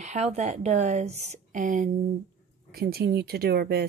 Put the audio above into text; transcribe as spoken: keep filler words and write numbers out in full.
How that does and continue to do our best.